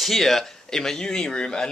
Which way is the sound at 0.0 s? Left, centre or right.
Centre.